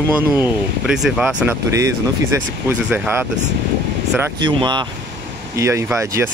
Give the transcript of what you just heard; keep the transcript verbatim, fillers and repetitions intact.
O humano preservasse a natureza, não fizesse coisas erradas, será que o mar ia invadir a